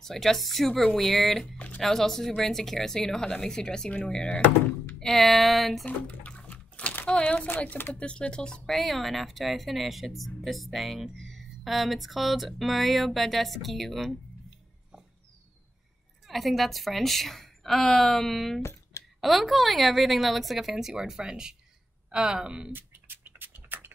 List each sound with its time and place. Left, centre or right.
0.0 s speech: centre
5.0 s speech: centre
5.9 s a sound: left
7.1 s speech: centre
7.4 s speech: left
8.0 s speech: centre
8.7 s speech: centre
16.3 s speech: centre
18.6 s a sound: left
19.2 s speech: centre
22.7 s a sound: right